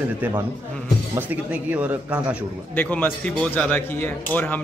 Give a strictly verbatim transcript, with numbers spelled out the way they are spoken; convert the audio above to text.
देते हैं भानु, मस्ती कितने की और कहाँ कहाँ शूट हुआ? देखो, मस्ती बहुत ज़्यादा की है और हम।